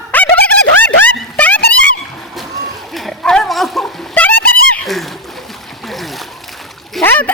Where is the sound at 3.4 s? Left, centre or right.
Centre.